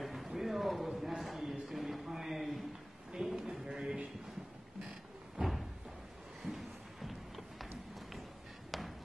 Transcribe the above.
Will Wisniewski is going to be playing Theme and Variations.